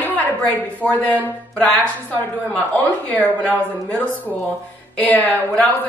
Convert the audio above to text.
I knew how to braid before then, but I actually started doing my own hair when I was in middle school. And when I was